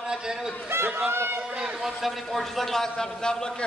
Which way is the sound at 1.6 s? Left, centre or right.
Centre.